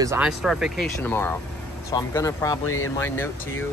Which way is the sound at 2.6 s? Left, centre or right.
Left.